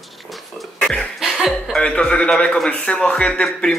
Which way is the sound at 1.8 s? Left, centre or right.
Left.